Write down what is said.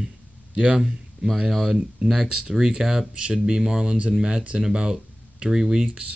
Yeah, my next recap should be Marlins and Mets in about 3 weeks.